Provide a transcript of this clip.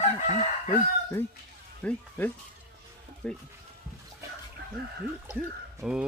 เฮ้ยเฮ้ยเฮ้ยเฮ้ยเฮ้ยเฮ้ยเฮ้ยเฮ้ยโอ้